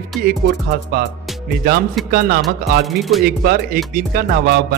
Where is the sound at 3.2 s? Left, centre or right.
Right.